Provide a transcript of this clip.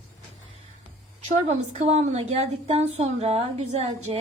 Çorbamız kıvamına geldikten sonra güzelce